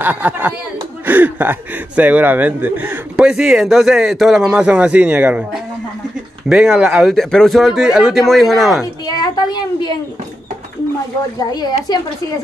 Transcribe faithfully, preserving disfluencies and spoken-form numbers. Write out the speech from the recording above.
Seguramente. Pues sí, entonces todas las mamás son así, niña Carmen. Ven a la, al, pero solo al, al último hijo nada más. Mi tía ya está bien, bien mayor ya, y ella siempre sigue.